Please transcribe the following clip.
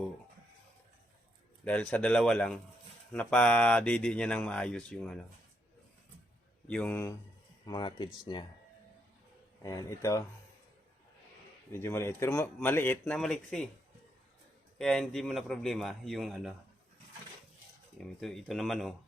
Dahil sa dalawa lang, napadidi niya ng maayos yung ano, yung mga kids niya. Ayan, ito. Medyo maliit. Pero maliit na maliksi. Kaya hindi mo na problema yung ano. Yung ito naman oh.